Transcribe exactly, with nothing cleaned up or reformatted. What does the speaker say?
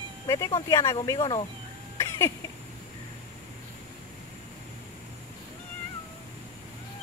Vete con Tiana, conmigo no.